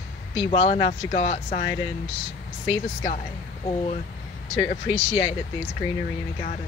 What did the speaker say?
Be well enough to go outside and see the sky or to appreciate that there's greenery in a garden.